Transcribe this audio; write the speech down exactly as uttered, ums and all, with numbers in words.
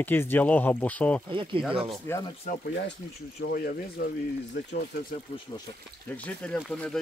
Якийсь діалог або що. А який діалог? Я, напис- я написав пояснюючу, чого я визвав і за чого це все пройшло. Що як жителям то не.